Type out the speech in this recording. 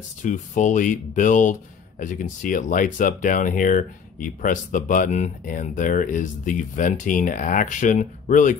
To fully build. As you can see, it lights up down here. You press the button and there is the venting action. Really